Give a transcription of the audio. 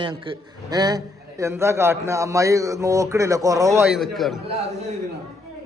ഞങ്ങക്ക്. എന്താ കാട്ടണ? അമ്മായി നോക്കണില്ല, കുറവായി നിൽക്കുകയാണ്.